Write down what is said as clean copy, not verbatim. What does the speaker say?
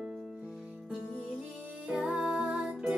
Il y a